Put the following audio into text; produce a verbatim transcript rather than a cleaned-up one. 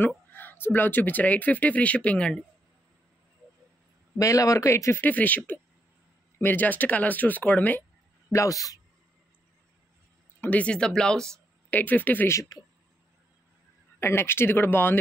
So blouse చూపించారు. Eight fifty free shipping అండి. బేలా వరకు eight fifty free shipping. మీరు just colours చూసుకోవడమే. Blouse, this is the blouse, eight fifty free shipping. And next ఇది కూడా బాగుంది.